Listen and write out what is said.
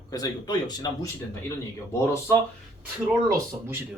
그래서 이것도 역시나 무시된다 이런 얘기요. 뭐로서? 트롤로서 무시되어.